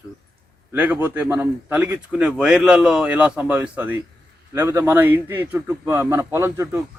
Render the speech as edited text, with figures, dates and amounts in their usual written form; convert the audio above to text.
లేకపోతే మనం తలిగించుకునే వైర్లలో ఎలా సంభవిస్తుంది, లేకపోతే మన ఇంటి చుట్టూ, మన పొలం చుట్టూ.